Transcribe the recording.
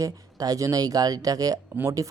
তাই জন্য এই গাড়িটাকে মোডিফাই।